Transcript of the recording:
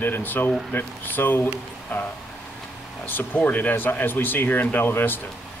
And so supported as we see here in Bella Vista.